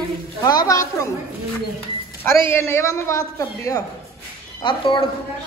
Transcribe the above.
हाँ बाथरूम, अरे ये नहीं मैं बात कर दिया, अब तोड़।